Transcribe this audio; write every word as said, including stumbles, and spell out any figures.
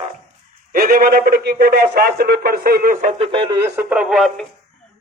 ఏదేమైనప్పటికీ కూడా శాస్త్రులు, పరిసయ్యులు, సద్దూకయ్యులు యేసు ప్రభు వారిని.